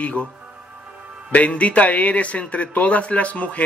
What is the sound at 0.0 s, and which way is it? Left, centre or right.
Speech, left.